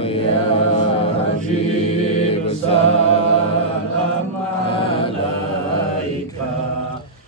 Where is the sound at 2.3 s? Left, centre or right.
Centre.